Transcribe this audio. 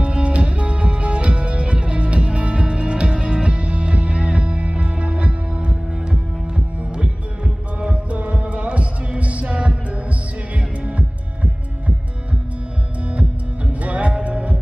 The wind blew both of us to sand and sea, and where the